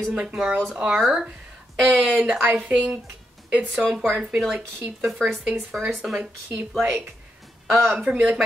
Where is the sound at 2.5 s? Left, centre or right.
Right.